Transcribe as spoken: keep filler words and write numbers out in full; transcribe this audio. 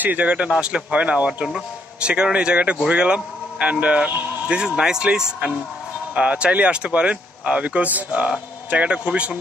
এই জায়গাটা না আসলে হয় না আমার জন্য, সে কারণে এই জায়গাটা ঘুরে গেলাম। And this is nice place and চাইলে আসতে পারেন, because জায়গাটা খুবই সুন্দর।